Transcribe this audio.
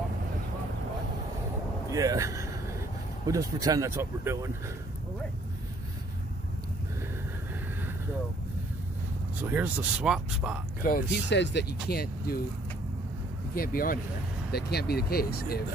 Yeah. We'll just pretend that's what we're doing. All right. So here's the swap spot, guys. So if he says that you can't be on here, that can't be the case if.